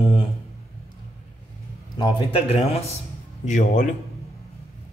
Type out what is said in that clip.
90 gramas de óleo.